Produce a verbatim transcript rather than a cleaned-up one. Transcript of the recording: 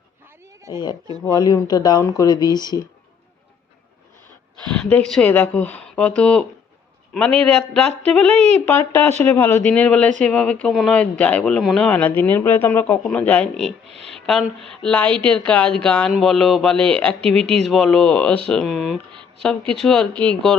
এই আর কি, ভলিউমটা ডাউন করে দিয়েছি। দেখছো, এ দেখো কত মানে রাত্রেবেলায় এই পার্কটা আসলে ভালো, দিনের বেলায় সেভাবে কেউ মনে হয় যায় বলে মনে হয় না। দিনের বেলায় তো আমরা কখনো যাইনি, কারণ লাইটের কাজ, গান বলো, বলে অ্যাক্টিভিটিস বলো, সব কিছু আর কি। গরম।